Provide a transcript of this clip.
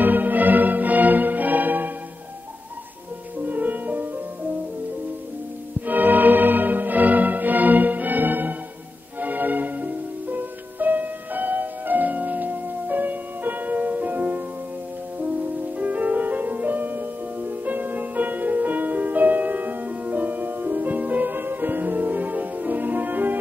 (no speech)